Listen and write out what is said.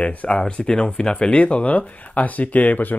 A ver si tiene un final feliz o no. Así que pues.